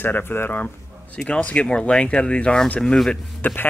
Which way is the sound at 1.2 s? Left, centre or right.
Centre.